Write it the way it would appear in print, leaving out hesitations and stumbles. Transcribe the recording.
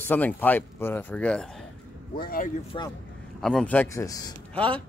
Something pipe, but I forgot. Where are you from? I'm from Texas. Huh?